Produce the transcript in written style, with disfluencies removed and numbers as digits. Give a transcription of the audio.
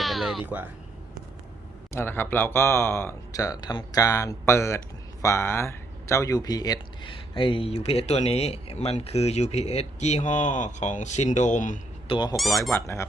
กันเลยดีกว่า เอาละครับเราก็ จะทำการเปิดฝาเจ้า UPS ไอ้ UPS ตัวนี้มันคือ UPS ยี่ห้อของ Sindome ตัว 600 วัตต์นะครับ